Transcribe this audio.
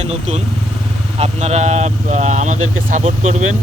নতুন, আপনারা আমাদেরকে সাপোর্ট করবেন।